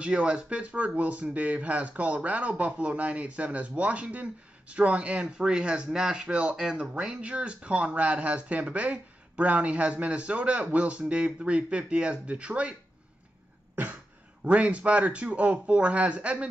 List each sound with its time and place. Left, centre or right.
0.0 s speech: centre
14.4 s speech: centre